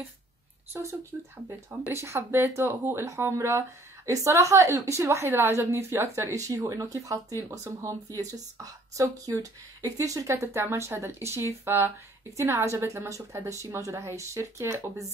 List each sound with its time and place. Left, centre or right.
1.1 s speech: right
6.3 s speech: right
10.3 s speech: right
12.4 s speech: right